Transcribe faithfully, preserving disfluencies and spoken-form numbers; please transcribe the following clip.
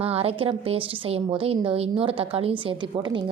அரைக்கிற பேஸ்ட் செய்யும் போது இந்த இன்னொரு தக்காளியும் சேர்த்து போட்டு நீங்கள்.